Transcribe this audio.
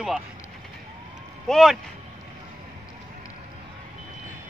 4.